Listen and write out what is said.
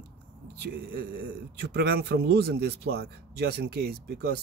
To prevent from losing this plug, just in case, because